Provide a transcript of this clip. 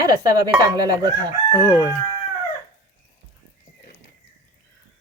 रस्सा बाबे चांगला लागत हा. होय.